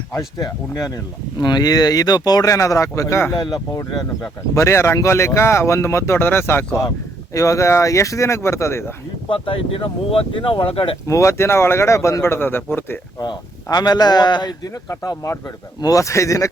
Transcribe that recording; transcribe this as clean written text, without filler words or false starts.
ಅಷ್ಟೇ, ಉಣ್ಣೇನಿಲ್ಲ. ಇದು ಪೌಡ್ರ್ ಏನಾದ್ರು ಹಾಕ್ಬೇಕಾ? ಇಲ್ಲ, ಪೌಡ್ರ್ ಏನು ಬೇಕಾಗಿಲ್ಲ. ಬರೀ ರಂಗೋಲಿಕ ಒಂದು ಮದ್ದು ಹೊಡೆದ್ರೆ ಸಾಕು. ಸಾಕು. ಇವಾಗ ಎಷ್ಟು ದಿನಕ್ಕೆ ಬರ್ತದೆ ಇದು? 25 ದಿನ, 30 ದಿನ ಒಳಗಡೆ. 30 ದಿನ ಒಳಗಡೆ ಬಂದ್ಬಿಡ್ತದೆ ಪೂರ್ತಿ. ಆಮೇಲೆ 35 ದಿನ ಕಟಾವ್ ಮಾಡ್ಬಿಡ್ಬೇಕು. 35 ದಿನಕ್ಕೆ.